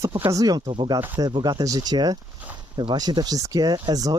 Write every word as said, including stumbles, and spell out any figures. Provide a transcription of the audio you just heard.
Pokazują to bogate, bogate życie. Właśnie te wszystkie Ezo.